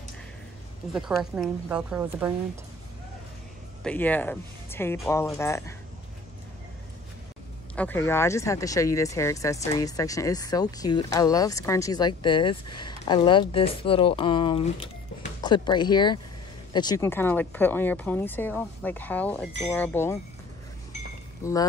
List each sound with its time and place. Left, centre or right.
1.3 s a woman's voice: centre
3.8 s speech: centre
7.7 s speech: centre
21.4 s speech: centre